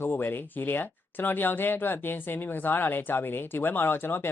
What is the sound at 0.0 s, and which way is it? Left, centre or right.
Speech, left.